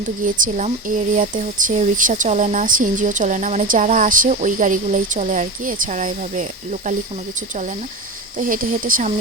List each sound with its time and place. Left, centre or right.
0.0 s speech: right